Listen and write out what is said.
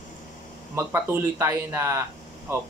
Magpatuloy tayo na.